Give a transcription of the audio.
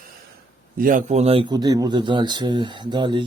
Як вона і куди буде далі.